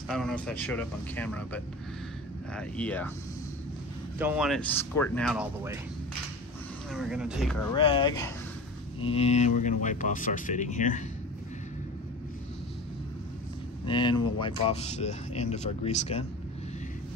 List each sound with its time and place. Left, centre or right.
0.1 s speech: centre
4.2 s speech: centre
6.9 s speech: centre
7.7 s speech: centre
13.8 s speech: centre